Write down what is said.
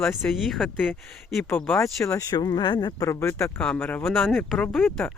Їхати і побачила, що в мене пробита камера. Вона не пробита.